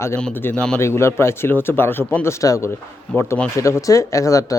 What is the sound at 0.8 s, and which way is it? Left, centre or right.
Speech, left.